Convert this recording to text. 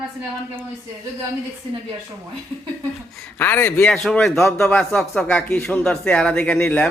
এখন কেমন হয়েছে? যদি আমি দেখছি না বিয়ার সময়। আরে বিয়ার সময় ধবধবা চকচকা কি সুন্দর চেহারা দেখে নিলাম।